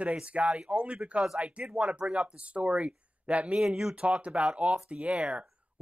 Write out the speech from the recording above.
Today, Scotty, only because I did want to bring up the story that me and you talked about off the air.